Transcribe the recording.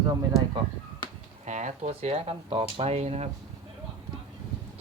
ซ่อมไม่ได้ก็ หาตัวเสียกันต่อไปนะครับ